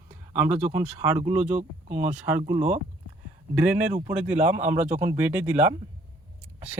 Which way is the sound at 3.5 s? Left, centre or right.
Centre.